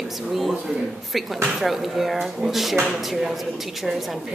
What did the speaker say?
We frequently throughout the year will share materials with teachers and